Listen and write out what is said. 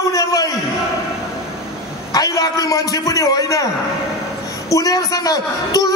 उनीहरूलाई आइलाग्ने मान्छे पनि होइन, उनीहरूसँग तुलना।